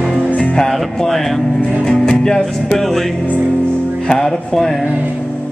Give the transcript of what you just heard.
Had a plan. Yes, Billy had a plan.